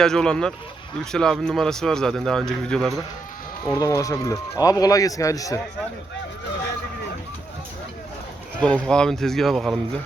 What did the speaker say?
İhtiyacı olanlar Yüksel abinin numarası var zaten daha önceki videolarda. Oradan ulaşabilirler. Abi kolay gelsin, hayırlı işler. Şuradan Ufuk abinin tezgaha bakalım bir de.